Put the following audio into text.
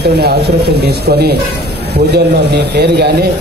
ఆశీర్వచనం తీసుకొని పూజల్లో నేను లేను కానీ.